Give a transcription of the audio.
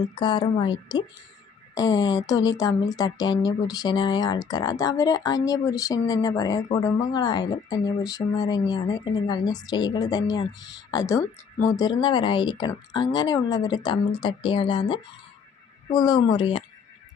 ആൾക്കാരുമായിട്ട് തൊലി തമ്മിൽ തട്ടി, അന്യപുരുഷനായ ആൾക്കാർ, അത് അവർ അന്യപുരുഷൻ തന്നെ പറയാം, കുടുംബങ്ങളായാലും അന്യപുരുഷന്മാർ തന്നെയാണ്, അല്ലെങ്കിൽ അന്യ സ്ത്രീകൾ തന്നെയാണ്, അതും മുതിർന്നവരായിരിക്കണം. അങ്ങനെയുള്ളവർ തമ്മിൽ തട്ടിയാലാണ് വുളു മുറിയുക.